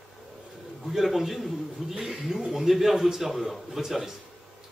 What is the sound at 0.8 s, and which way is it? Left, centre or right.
A man's voice, centre.